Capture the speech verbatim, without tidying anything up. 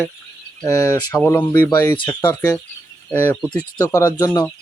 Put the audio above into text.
স্বাবলম্বী বা এই সেক্টরকে প্রতিষ্ঠিত করার জন্য।